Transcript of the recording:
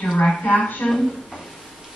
Direct action.